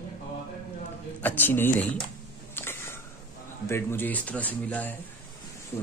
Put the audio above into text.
अच्छी नहीं रही। बेड मुझे इस तरह से मिला है।